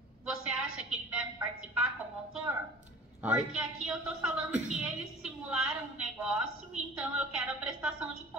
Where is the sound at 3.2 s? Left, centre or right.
Centre.